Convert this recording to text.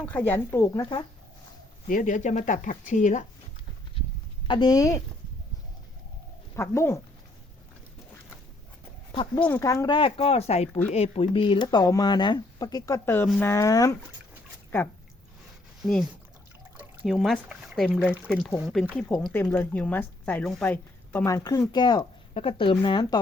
ต้องขยันปลูกนะคะ เดี๋ยวจะมาตัดผักชีละ อันนี้ ผักบุ้ง ผักบุ้งครั้งแรกก็ใส่ปุ๋ย A ปุ๋ย B แล้วต่อมานะป้ากิ๊กก็เติมน้ำกับนี่ฮิวมัสเต็มเลยเป็นผงเป็นขี้ผงเต็มเลยฮิวมัสใส่ลงไปประมาณครึ่งแก้ว แล้วก็เติมน้ำต่อ